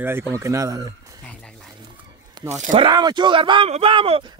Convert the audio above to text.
Gladys como que nada. Ay, la Gladys. No, ¡corramos, Sugar! ¡Vamos, vamos!